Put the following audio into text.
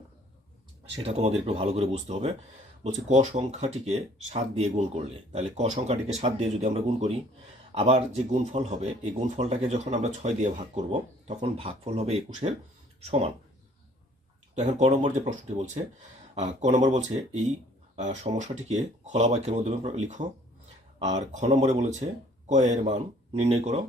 সেটা তোমাদের একটু ভালো করে বুঝতে হবে। বলছে ক সংখ্যাটিকে 7 দিয়ে গুণ করলে, তাহলে ক সংখ্যাটিকে 7 দিয়ে যদি আমরা গুণ করি, আবার যে গুণফল হবে এই গুণফলটাকে যখন আমরা 6 দিয়ে ভাগ করব তখন ভাগফল হবে 21-এর সমান। তো এখন ক নম্বর যে প্রশ্নটি বলছে, ক নম্বর বলছে এই সমস্যাটিকে খোলা বাক্যের মাধ্যমে লিখো। আর খ নম্বরে বলেছে ক এর মান নির্ণয় করো।